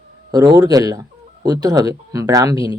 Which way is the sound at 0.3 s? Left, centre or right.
Centre.